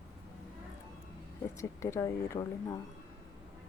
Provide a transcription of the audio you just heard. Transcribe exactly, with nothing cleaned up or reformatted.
ಹೆಚ್ಚಿಟ್ಟಿರೋ ಈರುಳ್ಳಿನ.